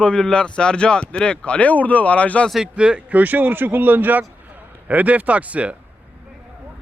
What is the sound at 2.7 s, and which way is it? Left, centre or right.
A man's voice, right.